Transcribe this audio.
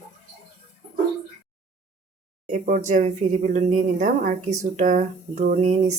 এ পর্যায়ে আমি ফিরি বেলুন নিয়ে নিলাম আর কিছুটা ডো নিয়ে নিচ্ছি।